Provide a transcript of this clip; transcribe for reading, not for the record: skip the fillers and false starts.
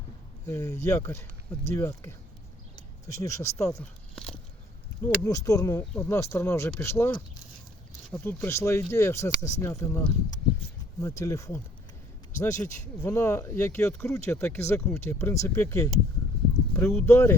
Якорь від дев'ятки. Точніше, статор. Ну, одну сторону, одна сторона вже пішла, а тут прийшла ідея все це зняти на телефон. Значить, вона як і відкрутє, так і закрутє. Принцип який? При ударі.